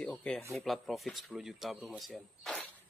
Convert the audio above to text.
Oke ya, ini plat profit 10 juta bro Mas Ian.